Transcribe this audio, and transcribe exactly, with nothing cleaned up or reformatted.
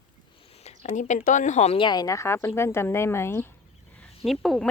อันนี้เป็นต้นหอมใหญ่นะคะ เพื่อนๆจำได้ไหม นี่ปลูก